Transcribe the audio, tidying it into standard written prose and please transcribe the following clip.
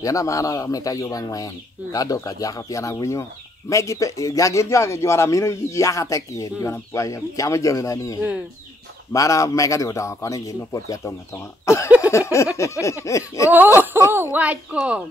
Pien aman amito ayubo aŋwen, ka dok ajako, pien awinyo megi pe, ya gin jo na mino yaka tek yen, jo na camo jami na ni. Mana mega doŋ odoŋo oko ni gin pwod pe atoŋo atoŋa. Oh, wac kom.